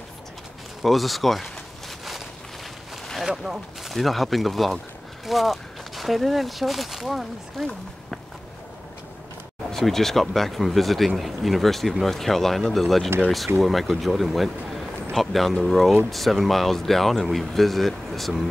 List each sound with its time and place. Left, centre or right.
0.8 s speech: centre
3.3 s speech: centre
3.9 s speech: centre
9.7 s speech: centre